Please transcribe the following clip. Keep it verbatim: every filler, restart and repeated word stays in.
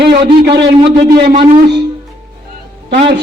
এই অধিকারের মধ্যে দিয়ে মানুষ তার।